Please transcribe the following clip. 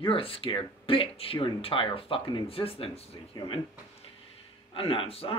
You're a scared bitch your entire fucking existence as a human. And that's that.